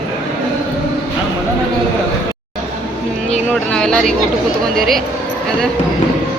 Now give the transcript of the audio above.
ಈಗ ನೋಡ್ರಿ, ನಾವೆಲ್ಲರೂ ಈಗ ಊಟ ಕೂತ್ಕೊಂಡಿವ್ರಿ ಅದು.